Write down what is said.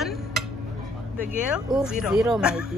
The girl, 0. Zero, my dear.